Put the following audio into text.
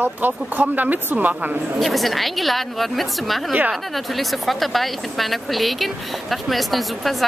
Überhaupt drauf gekommen, da mitzumachen? Ja, wir sind eingeladen worden, mitzumachen und waren dann natürlich sofort dabei. Ich mit meiner Kollegin dachte mir, ist eine super Sache.